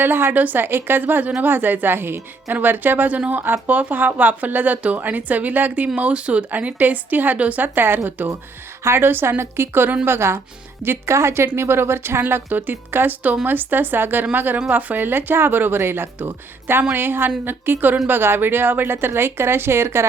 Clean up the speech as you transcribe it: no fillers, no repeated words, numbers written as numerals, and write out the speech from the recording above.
आपल्याला हा डोसा एकाच बाजूनं भाजायचा आहे, कारण वरच्या बाजूनं आपोआप हा वाफलला जातो आणि चवीला अगदी मऊसूद आणि टेस्टी हा डोसा तयार होतो. हा डोसा नक्की करून बघा. जितका हा चटणीबरोबर छान लागतो तितकाच तो मस्त असा गरमागरम वाफळलेल्या चहाबरोबरही लागतो. त्यामुळे हा नक्की करून बघा. व्हिडिओ आवडला तर लाईक करा, शेअर करा.